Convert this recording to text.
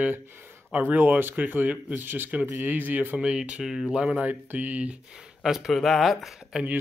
I realized quickly it was just going to be easier for me to laminate the as per that and use